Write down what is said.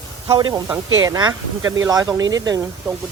เท่าที่ผมสังเกตนะ มันจะมีรอยตรงนี้นิดนึงตรงกุญ